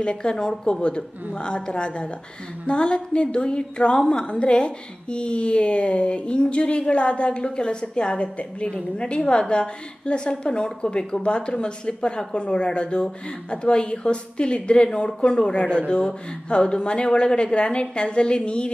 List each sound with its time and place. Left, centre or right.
0.0 s a woman's voice: left
4.3 s a woman's voice: left